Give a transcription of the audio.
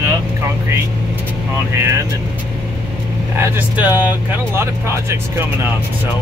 Up concrete on hand, and I just got a lot of projects coming up. So.